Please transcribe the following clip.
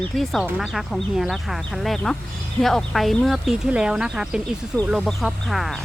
ที่ 2 นะคะของเฮียแล้วค่ะ คันแรกเนาะเฮียออกไปเมื่อปีที่แล้วนะคะ เป็น Isuzu Robocop ค่ะ